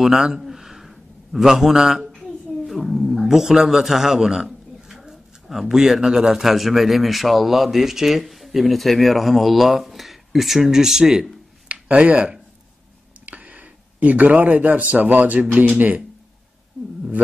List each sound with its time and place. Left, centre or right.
0.0 s a man's voice: centre
11.7 s speech: right